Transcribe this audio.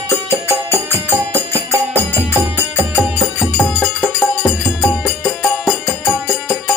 (no speech)